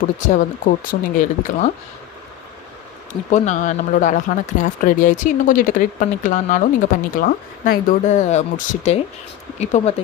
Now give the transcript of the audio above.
பிடிச்ச வந்து கோட்ஸும் நீங்கள் எழுதிக்கலாம். இப்போது நான் நம்மளோட அழகான கிராஃப்ட் ரெடி ஆயிடுச்சு. இன்னும் கொஞ்சம் டெக்கரேட் பண்ணிக்கலாம்னாலும் நீங்கள் பண்ணிக்கலாம். நான் இதோட முடிச்சுட்டேன். இப்போ பார்த்தீங்கன்னா.